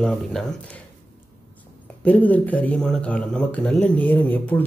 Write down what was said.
அப்படின்னா, பெறுவதற்கு அரியமான காலம், நமக்கு நல்ல நேரம் எப்பொழுது.